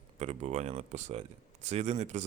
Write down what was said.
Перебування на посаді. Це єдиний президент.